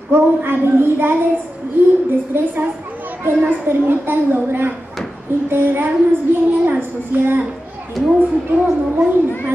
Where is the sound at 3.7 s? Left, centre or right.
Right.